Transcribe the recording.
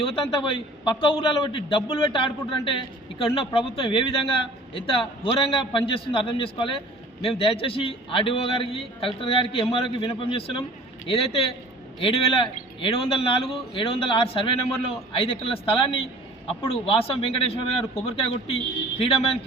యువతంతా పోయి పక్క ఊర్లలో పెట్టి డబ్బులు పెట్టి ఆడుకుంటారంటే ఇక్కడ ఉన్న ప్రభుత్వం ఏ విధంగా ఎంత ఘోరంగా పనిచేస్తుందో అర్థం చేసుకోవాలి. మేము దయచేసి ఆర్డీఓ గారికి, కలెక్టర్ గారికి, ఎంఆర్ఓకి విన్నపం చేస్తున్నాం. ఏదైతే 7704, 706 సర్వే నెంబర్లో 5 ఎకరాల స్థలాన్ని అప్పుడు వాసం వెంకటేశ్వర గారు కొబ్బరికాయ కొట్టి క్రీడా.